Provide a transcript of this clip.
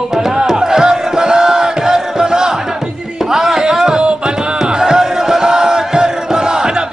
ڀلا؟ ڪربلا ڪربلا. ادا بجلي ناهي ڇو ڀلا؟ ڪربلا ڪربلا. ادا.